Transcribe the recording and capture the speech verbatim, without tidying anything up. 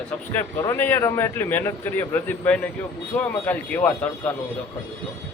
Subscribe કરો ને યાર, અમે એટલી મહેનત કરીએ. પ્રદીપભાઈને કયો પૂછો, અમે કાલે કેવા તડકાનું રખડતો હતો.